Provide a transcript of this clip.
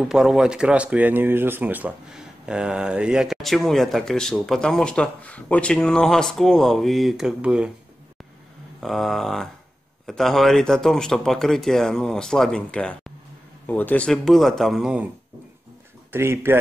Порвать краску я не вижу смысла. Почему я так решил? Потому что очень много сколов, и как бы это говорит о том, что покрытие, ну, слабенькое. Вот, если было там, ну, 3-5.